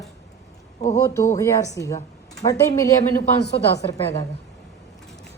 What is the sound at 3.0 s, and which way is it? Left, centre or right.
Speech, left.